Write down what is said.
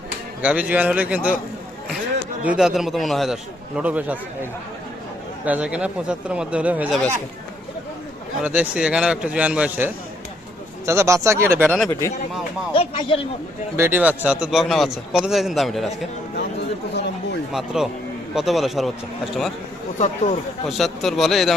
গাভী জুয়ান হলে কিন্তু দুই দাঁতের মতো মনে হয় দর্শক, লোটো বেশ আছে। এই বেচা কিনা 75-এর মধ্যে হলে হয়ে যাবে আজকে। আমরা দেখছি এখানেও একটা জুয়ান বয়সে। চাচা, বাচ্চা কি এটা, বেটা না বেটি? বেটি বাচ্চা, অর্থাৎ বকনা বাচ্চা। কত চাইছেন দাম এটার আজকে? মাত্র কত বলে সর্বোচ্চ কাস্টমার? 75। 75 বলে। এই দামে।